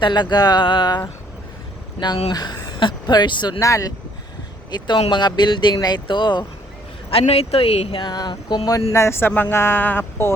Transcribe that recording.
Talaga ng personal itong mga building na ito. Ano ito eh, common na sa mga post.